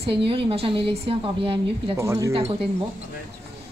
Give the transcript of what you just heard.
Seigneur, il m'a jamais laissé, encore bien mieux. Il a toujours été à côté de moi.